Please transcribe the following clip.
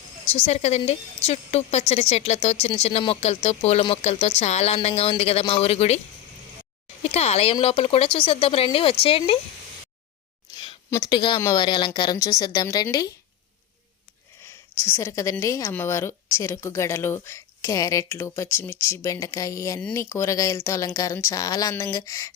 చూసారు కదండి, చుట్టూ పచ్చని చెట్లతో, చిన్న చిన్న మొక్కలతో, పూల మొక్కలతో చాలా అందంగా ఉంది కదా మా ఊరి గుడి. ఇక ఆలయం లోపల కూడా చూసేద్దాం రండి, వచ్చేయండి. మొదటిగా అమ్మవారి అలంకారం చూసేద్దాం రండి. చూసారు కదండి, అమ్మవారు చెరుకు గడలు, క్యారెట్లు, పచ్చిమిర్చి, బెండకాయ అన్ని కూరగాయలతో అలంకారం చాలా అందంగా.